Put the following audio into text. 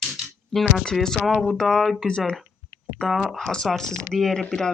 Yine Hot Wheels ama bu daha güzel. Daha hasarsız. Diğeri biraz.